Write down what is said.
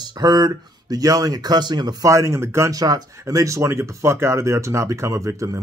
Heard the yelling and cussing and the fighting and the gunshots, and they just want to get the fuck out of there to not become a victim.